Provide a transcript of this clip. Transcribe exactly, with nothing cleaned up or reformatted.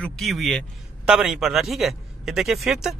रुकी हुई है तब नहीं पड़ रहा, ठीक है। ये देखिए फिफ्थ।